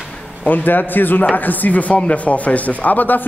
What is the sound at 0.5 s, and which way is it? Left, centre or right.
Speech, left.